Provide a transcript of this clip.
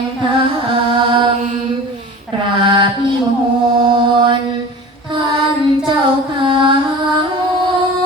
งธรรม กราบนิมนต์ท่านเจ้าค่ะ